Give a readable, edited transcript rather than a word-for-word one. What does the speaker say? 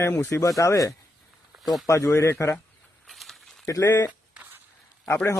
મુસીબત આવે તો પપ્પા જોઈ રહે ખરા? એટલે આપણે.